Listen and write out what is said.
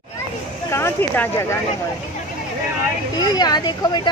कहाँ थी जगह नहीं। यहाँ देखो बेटा।